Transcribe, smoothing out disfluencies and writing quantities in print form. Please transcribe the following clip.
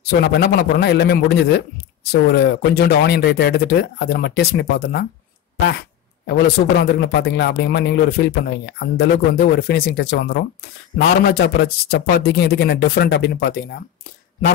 So நான் இப்போ என்ன பண்ண போகிறேன்னா, எல்லாமே முடிஞ்சது. ஸோ ஒரு கொஞ்சோண்டு ஆனியன் ரைத்தை எடுத்துகிட்டு அதை நம்ம டேஸ்ட் பண்ணி பார்த்தோம்னா, எவ்வளோ சூப்பராக வந்திருக்குன்னு பார்த்தீங்களா அப்படிங்கிற மாதிரி நீங்களும் ஒரு ஃபீல் பண்ணுவீங்க. அந்தளவுக்கு வந்து ஒரு ஃபினிஷிங் டச் வந்துடும். நார்மலாக சாப்பிட்ற சப்பாத்திக்கும் இதுக்கு என்ன டிஃப்ரெண்ட் அப்படின்னு பார்த்தீங்கன்னா,